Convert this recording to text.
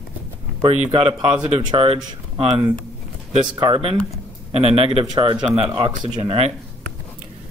Where you've got a positive charge on this carbon and a negative charge on that oxygen, right?